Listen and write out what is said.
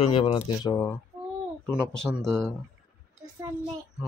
बनाते सो तुमना पसंद। पसंद नहीं।